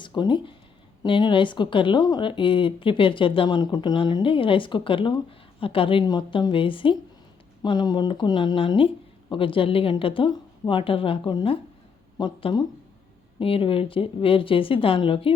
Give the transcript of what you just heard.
చేసుకొని నేను రైస్ కుక్కర్లో ప్రిపేర్ చేద్దాం అనుకుంటున్నానండి. రైస్ కుక్కర్లో ఆ కర్రీని మొత్తం వేసి మనం వండుకున్న అన్నాన్ని ఒక జల్లి గంటతో వాటర్ రాకుండా మొత్తము నీరు వేరు చేసి దానిలోకి.